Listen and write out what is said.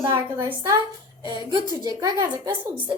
Arkadaşlar götürecekler, gelecekler. Sonuçta.